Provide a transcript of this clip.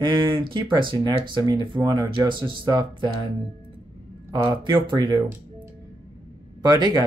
And keep pressing next. I mean, if you want to adjust this stuff, then feel free to. But hey guys,